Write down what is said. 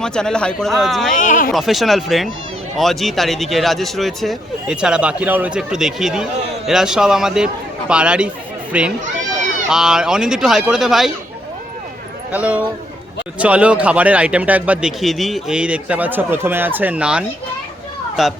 আমার চ্যানেলে হাই করে দেওয়া অজিত, প্রফেশনাল ফ্রেন্ড অজিত, আর এদিকে রাজেশ রয়েছে, এছাড়া বাকিরাও রয়েছে, একটু দেখিয়ে দিই। এরা সব আমাদের পাড়ারই ফ্রেন্ড। আর অনিন্দ একটু হাই করে দে ভাই। হ্যালো। চলো খাবারের আইটেমটা একবার দেখিয়ে দিই। এই দেখতে পাচ্ছ প্রথমে আছে নান, তা।